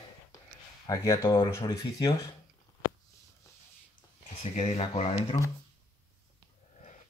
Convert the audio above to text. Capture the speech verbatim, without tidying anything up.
Aquí a todos los orificios, que se quede la cola dentro.